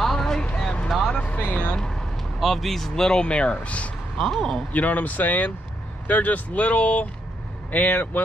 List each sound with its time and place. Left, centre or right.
0.0 s a sound: centre
0.8 s vehicle: centre
1.2 s speech: left
1.8 s vehicle: centre
2.4 s speech: centre
3.1 s speech: left
4.2 s speech: centre
4.7 s speech: left